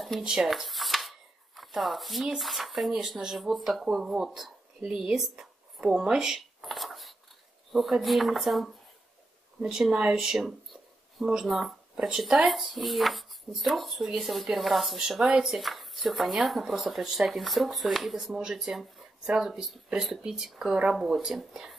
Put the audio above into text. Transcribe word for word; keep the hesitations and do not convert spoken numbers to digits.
Отмечать. Так, есть, конечно же, вот такой вот лист в помощь рукодельницам начинающим. Можно прочитать и инструкцию, если вы первый раз вышиваете, все понятно, просто прочитать инструкцию, и вы сможете сразу приступить к работе.